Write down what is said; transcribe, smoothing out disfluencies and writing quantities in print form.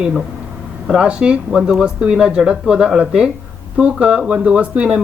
ಏನು? ರಾಶಿ ಒಂದು ವಸ್ತುವಿನ ಜಡತ್ವದ ಅಳತೆ, ತೂಕ ಒಂದು ವಸ್ತುವಿನ.